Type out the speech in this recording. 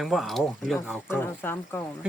ยังบ่เอา เลือกเอา เพิ่นเอา 39 นะ